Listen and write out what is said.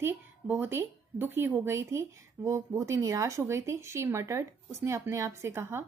थी, बहुत ही दुखी हो गई थी, वो बहुत ही निराश हो गई थी। She muttered, उसने अपने आप से कहा।